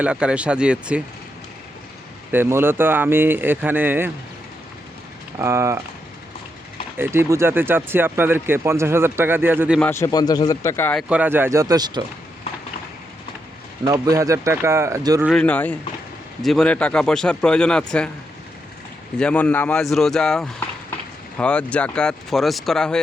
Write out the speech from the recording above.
আকারে সাজিয়েছি। তো মূলত আমি এখানে এটি বোঝাতে চাচ্ছি আপনাদেরকে, 50,000 টাকা দিয়ে যদি মাসে 50,000 টাকা আয় করা যায় যথেষ্ট। 90,000 টাকা জরুরি নয়, জীবনে টাকা পয়সার প্রয়োজন আছে। যেমন নামাজ, রোজা, হজ, জাকাত ফরজ করা হয়ে।